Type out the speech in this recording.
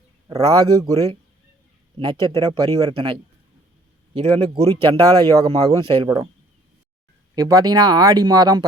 ராகு குரு நட்சத்திர பரிவர்த்தனை. இது வந்து குரு சண்டால யோகமாகவும் செயல்படும். இப்போ பார்த்தீங்கன்னா ஆடி மாதம்.